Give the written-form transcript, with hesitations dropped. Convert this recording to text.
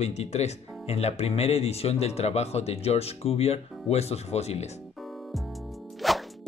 23, en la primera edición del trabajo de Georges Cuvier, Huesos fósiles.